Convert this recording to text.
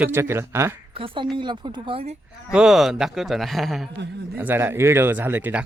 चक्र हा. कसा निघला फोटो पाहू दे. हो, दाखवतो ना जरा, व्हिडिओ झालं की.